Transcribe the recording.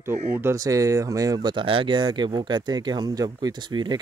तो उधर से हमें बताया गया है कि वो कहते हैं कि हम जब कोई तस्वीरें।